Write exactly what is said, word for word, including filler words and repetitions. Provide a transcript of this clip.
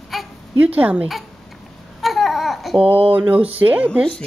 You tell me. Oh, no sadness.